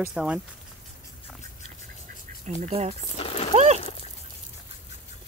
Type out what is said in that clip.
Going. And the ducks. Ah!